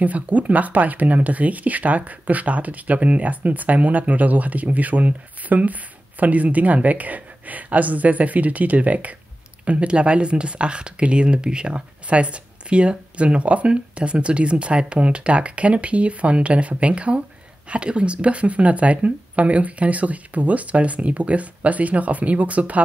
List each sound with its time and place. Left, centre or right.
0.0 s speech: right
9.7 s speech: right